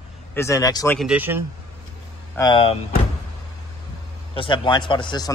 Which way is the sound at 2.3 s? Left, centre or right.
Centre.